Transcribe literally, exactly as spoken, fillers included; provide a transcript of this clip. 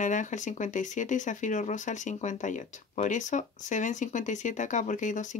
Naranja al cincuenta y siete y zafiro rosa al cincuenta y ocho. Por eso se ven cincuenta y siete acá, porque hay dos.